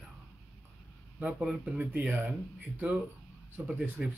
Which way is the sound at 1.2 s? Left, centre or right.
Centre.